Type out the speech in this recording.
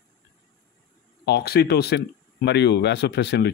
Oxytocin మరియు వాసోప్రెసిన్లు.